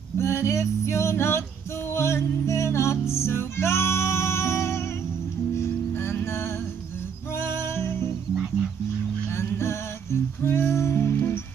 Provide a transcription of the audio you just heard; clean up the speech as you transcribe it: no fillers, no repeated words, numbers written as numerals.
But if you're not the one, they're not so bad. Another bride, another groom.